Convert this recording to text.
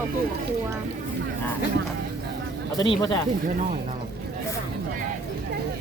เอาตัวนี้พ่อจ้ะ ขึ้นเธอน้อยเรา